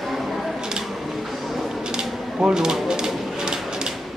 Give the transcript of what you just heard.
Hold on.